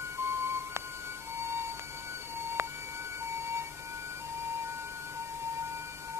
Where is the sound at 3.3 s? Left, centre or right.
Right.